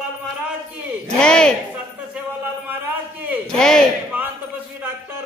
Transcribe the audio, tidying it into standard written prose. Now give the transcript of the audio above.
महाराज की जय। संत सेवालाल महाराज की जय। महान तपस्वी डॉक्टर।